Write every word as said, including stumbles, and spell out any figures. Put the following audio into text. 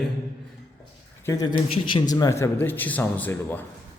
Qeyd edim ki, ikinci mərtəbədə iki sanuzeli var.